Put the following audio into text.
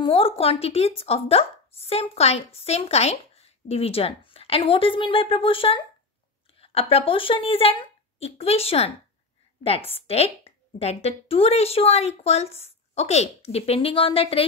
More quantities of the same kind division. And what is meant by proportion? A proportion is an equation that state that the two ratio are equals. Okay, depending on that.